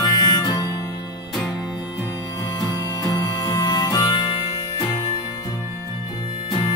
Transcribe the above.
(no speech)